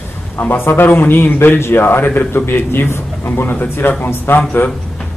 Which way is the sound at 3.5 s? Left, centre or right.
Left.